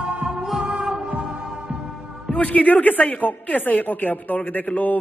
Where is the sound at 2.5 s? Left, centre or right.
Left.